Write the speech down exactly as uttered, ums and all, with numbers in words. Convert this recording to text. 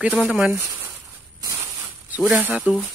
Oke teman-teman, sudah satu.